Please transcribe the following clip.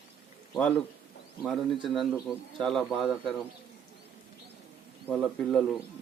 వాళ్ళు మరణించినందుకు చాలా బాధాకరం. వాళ్ళ పిల్లలు.